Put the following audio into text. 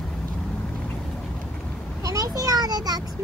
Can I see all the ducks?